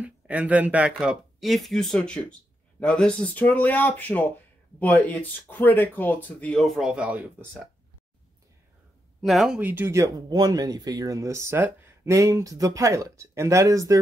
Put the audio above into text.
And then back up if you so choose. Now this is totally optional, but it's critical to the overall value of the set. Now we do get one minifigure in this set named the Pilot, and that is their